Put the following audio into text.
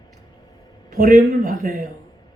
버림을 받아요.